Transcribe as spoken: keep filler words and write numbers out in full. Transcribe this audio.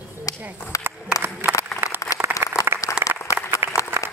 Check.